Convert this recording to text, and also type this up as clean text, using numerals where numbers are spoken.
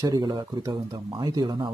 ಕಚೇರಿಗಳ ಕುರಿತಾದಂತಹ ಮಾಹಿತಿಗಳನ್ನು.